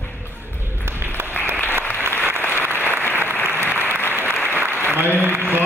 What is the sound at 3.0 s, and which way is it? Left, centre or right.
Applause, left.